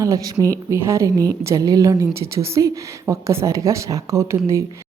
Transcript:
లక్ష్మి విహారిని జల్లీలో నుంచి చూసి ఒక్కసారిగా షాక్ అవుతుంది.